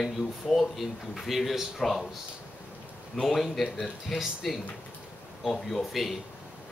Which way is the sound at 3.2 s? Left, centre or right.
Centre.